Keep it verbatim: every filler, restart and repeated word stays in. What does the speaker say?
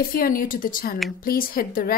If you are new to the channel, please hit the red